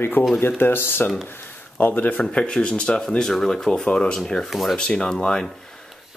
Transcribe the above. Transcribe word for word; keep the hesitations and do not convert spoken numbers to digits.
Pretty cool to get this and all the different pictures and stuff, and these are really cool photos in here from what I've seen online.